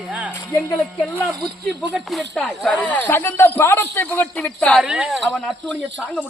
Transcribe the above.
எங்களுக்கெல்லாம் புத்தி புகட்டி விட்டாய், தகுந்த பாடத்தை புகட்டி விட்டாய். அவன் அட்டூழியை தாங்க.